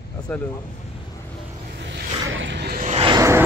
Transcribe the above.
అసలు.